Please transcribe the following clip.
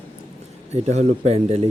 এটা হলো প্যান্ডেল।